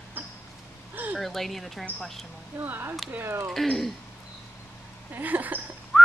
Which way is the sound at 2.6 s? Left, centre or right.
Right.